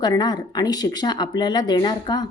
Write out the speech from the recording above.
करणार आणि शिक्षा आपल्याला देणार का?